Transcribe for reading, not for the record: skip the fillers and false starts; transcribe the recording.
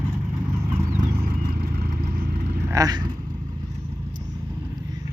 อ่ะ